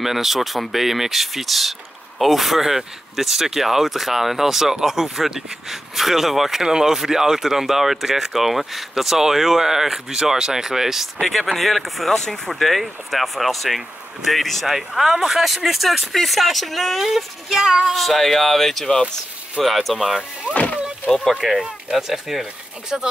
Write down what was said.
Met een soort van BMX fiets over dit stukje hout te gaan en dan zo over die prullenbak en dan over die auto dan daar weer terechtkomen. Dat zal heel erg bizar zijn geweest. Ik heb een heerlijke verrassing voor Dee. Of nou ja, verrassing. Dee die zei, ah, mag alsjeblieft Turkse pizza, alsjeblieft? Ja! Zei, ja, weet je wat. Vooruit dan maar. Hoppakee. Ja, het is echt heerlijk. Ik zat al